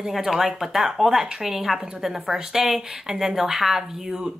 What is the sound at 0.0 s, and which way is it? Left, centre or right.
Speech, centre.